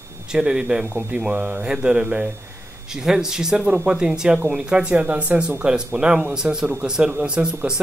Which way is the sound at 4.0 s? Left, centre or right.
Centre.